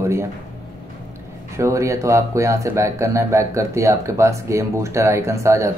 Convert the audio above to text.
हो रही है, शो हो रही है। तो आपको यहाँ से बैक करना है। बैक करते ही आपके पास game booster icons आ जाते।